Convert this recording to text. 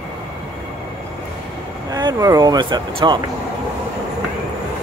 And we're almost at the top.